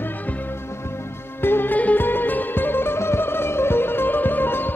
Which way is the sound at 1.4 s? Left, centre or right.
Left.